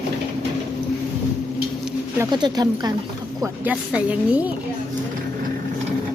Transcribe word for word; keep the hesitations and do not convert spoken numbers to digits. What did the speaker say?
เราก็จะทำการเอาขวดยัดใส่อย่างนี้